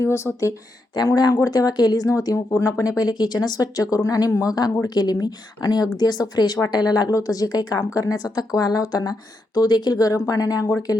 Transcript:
दिवस होते, त्यामुळे आंघोळ तेव्हा केलीच नव्हती. मग पूर्णपणे पहिले किचनच स्वच्छ करून आणि मग आंघोळ केली मी आणि अगदी असं फ्रेश वाटायला लागलं होतं. जे काही काम करण्याचा थकवा आला होता ना, तो देखील गरम पाण्याने आंघोळ केल्या.